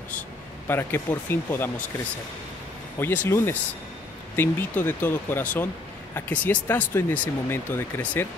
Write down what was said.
Para que por fin podamos crecer. Hoy es lunes. Te invito de todo corazón a que si estás tú en ese momento de crecer,